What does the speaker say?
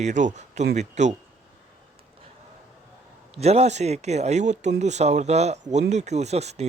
ನೀರು ತುಂಬಿತ್ತು. ಜಲಾಶಯಕ್ಕೆ 51,001 ಕ್ಯೂಸೆಕ್ಸ್.